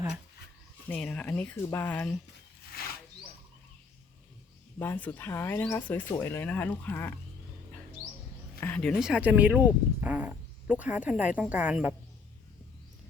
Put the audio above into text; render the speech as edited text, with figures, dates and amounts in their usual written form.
นี่นะคะ อันนี้คือบาน สุดท้ายนะคะ สวยๆเลยนะคะ ลูกค้า เดี๋ยวนิชาจะมีรูป ลูกค้าท่านใดต้องการแบบ